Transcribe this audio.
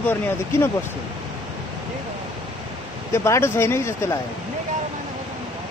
पर्ने हो त किन बस्छ? त्यो बाटो छैन कि जस्तो लाग्यो।